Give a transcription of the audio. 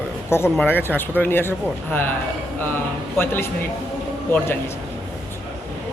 কখন মারা গেছে? হাসপাতালে নিয়ে আসার পর? হ্যাঁ, 45 মিনিট পর জানিয়েছে।